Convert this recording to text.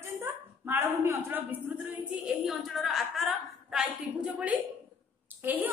ପର୍ଯ୍ୟନ୍ତ ମାଳଭୂମି ଅଞ୍ଚଳ ବିସ୍ତୃତ ରହିଛି। ଏହି ଅଞ୍ଚଳର ଆକାର ପ୍ରାୟ ତ୍ରିଭୁଜ ଭଳି। ଏହି।